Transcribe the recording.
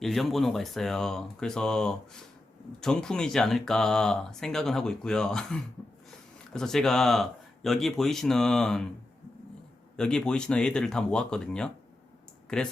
일련번호가 있어요. 그래서 정품이지 않을까 생각은 하고 있고요. 그래서 제가 여기 보이시는 애들을 다 모았거든요. 그래서.